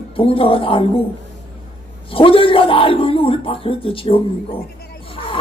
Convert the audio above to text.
동자가 다 알고 소대가 다 알고 있는 우리 박근혜 때 죄 없는 거. 다.